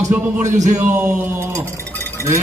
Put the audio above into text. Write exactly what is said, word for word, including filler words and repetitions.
박수 한번 보내주세요. 네.